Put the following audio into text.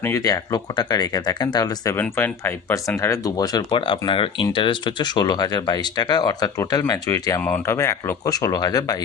আপনি যদি 1 লক্ষ টাকা রেখে থাকেন, তাহলে 7.5% হারে 2 বছর পর আপনার ইন্টারেস্ট হচ্ছে 16,022 টাকা, অর্থাৎ total maturity amount হবে 1,16,022।